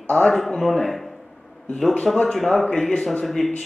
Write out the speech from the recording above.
आज उन्होंने लोकसभा चुनाव के लिए संसदीय।